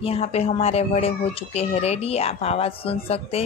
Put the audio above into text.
यहाँ पे हमारे वड़े हो चुके हैं रेडी, आप आवाज़ सुन सकते हैं।